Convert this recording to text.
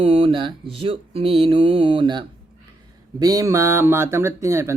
ইউমিনুনা বিমা, মাতে আমরা তিন আলিফ টান।